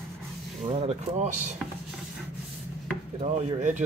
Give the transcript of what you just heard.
Run it across. Get all your edges.